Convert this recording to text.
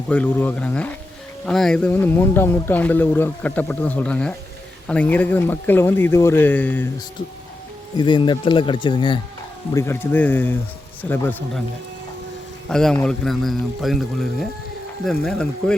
கோயில் உருவாக்குறாங்க. ஆனால் இது வந்து 3ஆம் நூற்றாண்டில் கட்டப்பட்டதுன்னு சொல்கிறாங்க. ஆனால் இங்கே இருக்கிற மக்களை வந்து இது ஒரு இது இந்த இடத்துல கிடச்சிதுங்க, இப்படி கிடச்சிது சில பேர் சொல்கிறாங்க. அதை அவங்களுக்கு நான் பகிர்ந்து கொள்கிறேங்க. இந்த மேலே அந்த கோயில்.